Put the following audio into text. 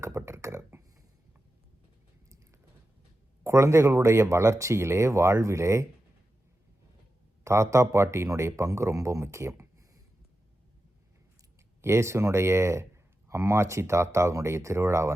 பட்டிருக்கிறது. குழந்தைகளுடைய வளர்ச்சியிலே, வாழ்விலே தாத்தா பாட்டியினுடைய பங்கு ரொம்ப முக்கியம். இயேசுனுடைய அம்மாச்சி தாத்தாவினுடைய திருவிழா.